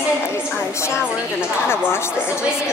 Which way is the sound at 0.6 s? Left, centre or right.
Left.